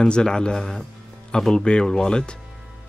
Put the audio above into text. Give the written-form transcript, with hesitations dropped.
انزل على Apple Pay وال Wallet.